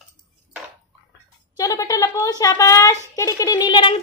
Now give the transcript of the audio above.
چلو بیٹا لبھو، شاباش۔ کیہڑی کیہڑی نیلے رنگ؟